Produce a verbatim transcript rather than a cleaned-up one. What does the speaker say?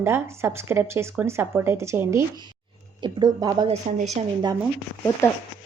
Subscribe చేసుకొని support అయితే చేయండి. ఇప్పుడు బాబాగారి సందేశం విందాము. కొత్త.